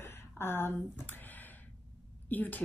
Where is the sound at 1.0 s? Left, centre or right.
Left.